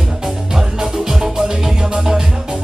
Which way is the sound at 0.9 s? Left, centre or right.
Centre.